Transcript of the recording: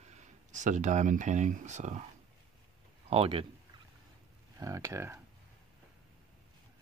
instead of diamond painting, so all good. Okay.